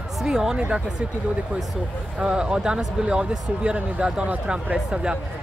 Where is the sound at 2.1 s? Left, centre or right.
Centre.